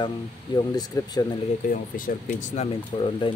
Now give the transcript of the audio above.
Yung description, nilagay ko yung official page namin for online.